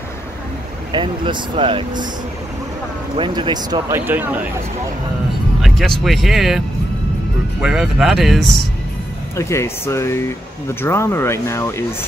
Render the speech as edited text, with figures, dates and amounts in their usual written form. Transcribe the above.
Endless flags. When do they stop? I don't know. I guess we're here, wherever that is. Okay, so the drama right now is